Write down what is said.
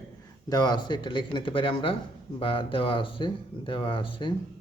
দেওয়া আছে, এটা লিখে নিতে পারি আমরা, বা দেওয়া আছে।